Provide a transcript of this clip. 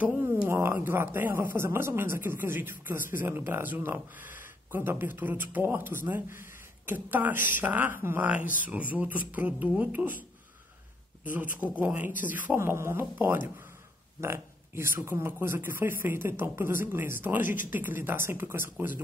Então a Inglaterra vai fazer mais ou menos aquilo que eles fizeram no Brasil, não, quando a abertura dos portos, né? Que é taxar mais os outros produtos dos outros concorrentes e formar um monopólio, né? Isso é uma coisa que foi feita então pelos ingleses. Então a gente tem que lidar sempre com essa coisa do